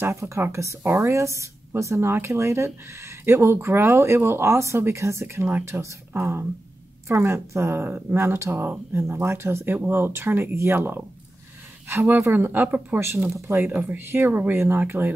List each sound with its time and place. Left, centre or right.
0.0 s speech: right
7.1 s speech: right
14.6 s speech: right